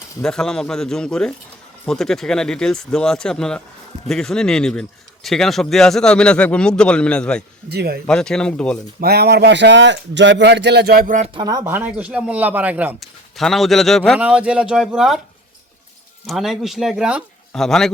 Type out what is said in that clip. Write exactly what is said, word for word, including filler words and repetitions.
দেখালাম আপনাদের জুম করে, প্রত্যেকটা ঠিকানা ডিটেলস দেওয়া আছে, আপনারা দেখে শুনে নিয়ে নেবেন। ঠিকানা সব দেওয়া আছে। তাও মিনাজ ভাই একবার মুগ্ধ বলেন। মিনাজ ভাই। জি ভাই। বাসার ঠিকানা মুগ্ধ বলেন। ভাই, আমার বাসা জয়পুরহাট জেলা, জয়পুরহাট থানা, ভানাই কুশলা মোল্লাপাড়া গ্রাম। থানা ও জেলা জয়পুরহাট। থানা ও জেলা জয়পুরহাট, ভানাই কুশলা গ্রাম। হ্যাঁ, ভানাই।